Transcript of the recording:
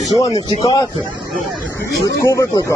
Все, не втікати. Швидку викликати.